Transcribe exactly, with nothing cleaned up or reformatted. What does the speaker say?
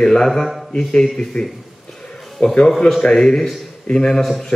Ελλάδα είχε ιτηθεί. Ο Θεόφιλος Καΐρης είναι ένας από τους